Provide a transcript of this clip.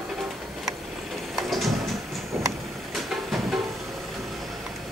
(no speech)